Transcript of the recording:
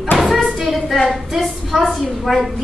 Also stated that this policy might